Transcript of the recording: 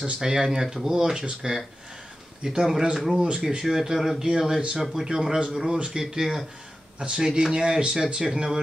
Состояние творческое. И там в разгрузке все это делается путем разгрузки, ты отсоединяешься от всех.